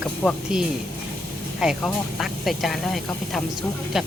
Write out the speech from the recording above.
กับพวกที่ ให้เขาตักใส่จานแล้วให้เขาไปทำซุปจ้ะ